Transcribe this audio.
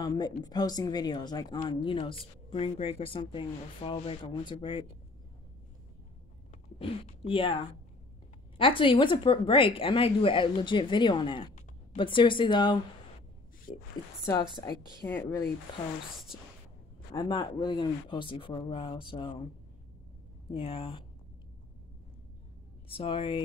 Posting videos, like on, you know, spring break or something, or fall break or winter break. Yeah. Actually, winter break, I might do a legit video on that. But seriously though, it sucks. I can't really post. I'm not really going to be posting for a while, so yeah. Sorry.